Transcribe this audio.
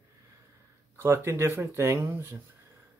Collecting different things.